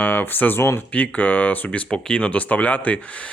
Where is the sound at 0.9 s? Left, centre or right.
Left.